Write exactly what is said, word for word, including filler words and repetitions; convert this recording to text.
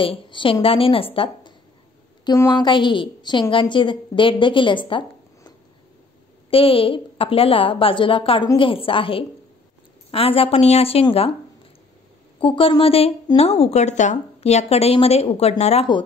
शेंगदाणे नसतात किंवा काही शेंगांचे देठ देखील असतात, ते आपल्याला बाजूला काढून घ्यायचं आहे. आज आपण या शेंगा कुकरमध्ये न उकडता या कढईमध्ये उकडणार आहोत.